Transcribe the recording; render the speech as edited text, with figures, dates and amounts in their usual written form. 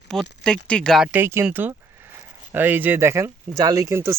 প্রত্যেকটি গাটেই কিন্তু এই যে দেখেন জালি কিন্তু।